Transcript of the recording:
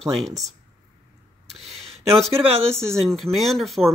Plains. Now what's good about this is in Commander form,